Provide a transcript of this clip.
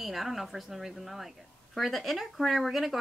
I don't know, for some reason I like it. For the inner corner, we're going to go